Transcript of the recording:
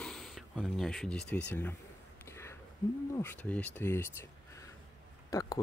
Он у меня еще действительно, ну, что есть, то есть. Такой.